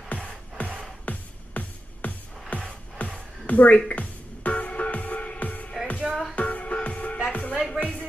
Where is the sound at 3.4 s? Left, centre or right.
Left.